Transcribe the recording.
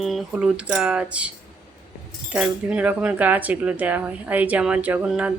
হলুদ গাছ, তার বিভিন্ন রকমের গাছ এগুলো দেওয়া হয়। আর এই যে আমার জগন্নাথ।